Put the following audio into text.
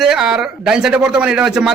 আর ডাইন সাইডে বর্তমানে এটা হচ্ছে।